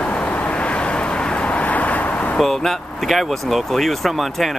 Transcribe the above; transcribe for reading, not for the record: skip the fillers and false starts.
Well, not the guy wasn't local. He was from Montana.